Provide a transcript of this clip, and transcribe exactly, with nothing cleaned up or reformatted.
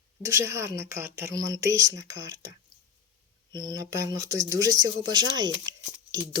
Дуже гарна карта, романтична карта. Ну, напевно, хтось дуже цього бажає. І